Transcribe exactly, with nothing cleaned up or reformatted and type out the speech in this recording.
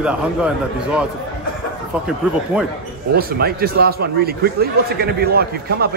That hunger and that desire to, to fucking prove a point. Awesome, mate. Just last one really quickly. What's it going to be like? You've come up